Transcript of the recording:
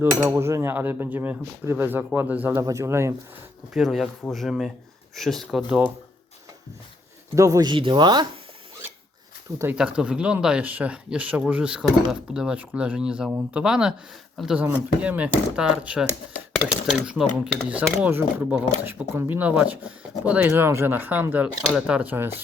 Do założenia, ale będziemy pokrywę zakładać, zalewać olejem dopiero jak włożymy wszystko do wozidła. Tutaj tak to wygląda. Jeszcze łożysko nowe w pudełeczku leży niezamontowane, ale to zamontujemy. Tarczę ktoś tutaj już nową kiedyś założył, próbował coś pokombinować. Podejrzewam, że na handel, ale tarcza jest.